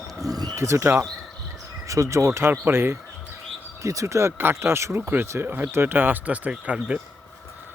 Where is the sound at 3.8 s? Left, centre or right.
Right; by 7.0 s centre.